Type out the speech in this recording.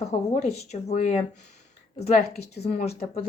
Говорить, що ви з легкістю зможете.